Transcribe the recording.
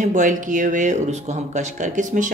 Boil किए हुए और उसको हम क्रश करके इसमें।